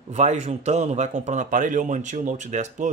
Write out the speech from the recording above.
Vai juntando, vai comprando aparelho. Eu mantinha o Note 10 Plus.